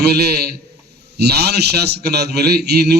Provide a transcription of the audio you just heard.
ಆಮೇಲೆ ನಾನು ಶಾಸಕನಾದ ಮೇಲೆ ಈ ನೀವು.